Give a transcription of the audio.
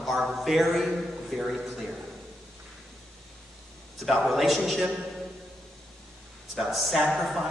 Are very, very clear. It's about relationship. It's about sacrifice.